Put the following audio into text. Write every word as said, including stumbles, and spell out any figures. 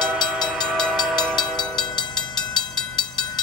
(no speech)